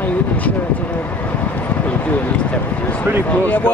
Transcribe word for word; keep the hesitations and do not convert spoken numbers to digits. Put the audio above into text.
Insurance in Well, you do in these temperatures. Pretty close. Yeah, well.